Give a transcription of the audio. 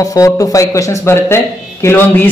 4 to 5 questions ಬರುತ್ತೆ. ಕೆಲವೊಂದು.